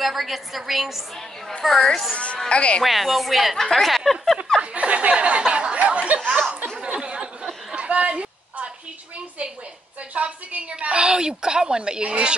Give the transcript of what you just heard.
Whoever gets the rings first Okay. Wins. Will win. Okay. But peach rings, they win. So chopstick in your mouth. Oh, you got one, but you used